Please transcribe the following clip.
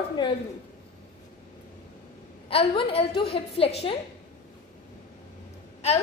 Nerve root. L1, L2 hip flexion.